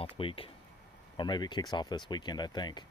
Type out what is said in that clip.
Week, or maybe it kicks off this weekend, I think.